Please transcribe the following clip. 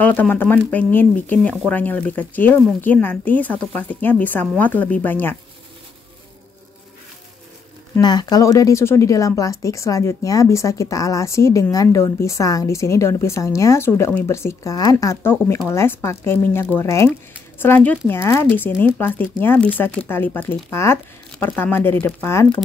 Kalau teman-teman pengen bikin yang ukurannya lebih kecil, mungkin nanti satu plastiknya bisa muat lebih banyak. Nah, kalau udah disusun di dalam plastik, selanjutnya bisa kita alasi dengan daun pisang. Di sini daun pisangnya sudah Umi bersihkan atau Umi oles pakai minyak goreng. Selanjutnya, di sini plastiknya bisa kita lipat-lipat. Pertama dari depan,